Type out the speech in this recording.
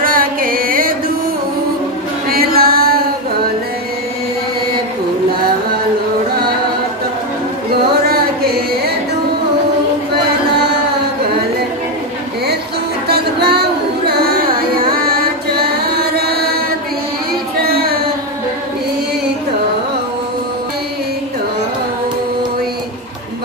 के धूप लागले फुलवा लोढ़त गोरा के धूप लागले ए सुतल गौराया चारा।